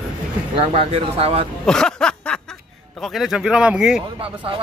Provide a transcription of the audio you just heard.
Tukang parkir pesawat. Teko kene jam piro mambengi? Oh, Pak pesawat.